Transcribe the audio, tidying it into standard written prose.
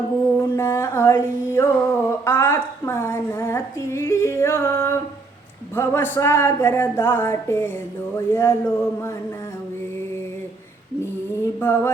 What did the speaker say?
ಗುಣ ಅಳಿಯೋ ಆತ್ಮನ ತಿಳಿಯೋ, ಭವಸಾಗರ ದಾಟೆಲೋ ಎಲೋ ಮನವೇ, ನೀ ಭವ.